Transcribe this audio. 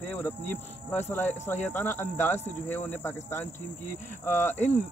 और अपनी सलाहियताना अंदाज से जो है उन्हें पाकिस्तान टीम की इन।